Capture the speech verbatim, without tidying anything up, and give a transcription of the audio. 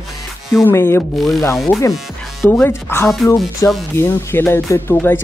क्यों मैं ये बोल रहा हूँ। ओके, तो गाइस आप लोग जब गेम खेला होते तो गाइस।